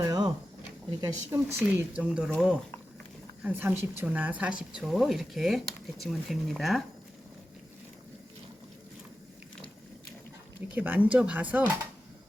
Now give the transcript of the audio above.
그러니까 시금치 정도로 한 30초나 40초 이렇게 데치면 됩니다. 이렇게 만져봐서.